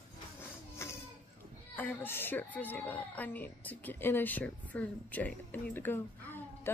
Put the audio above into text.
I have a shirt for Ziva. I need to get in a shirt for Jay. I need to go.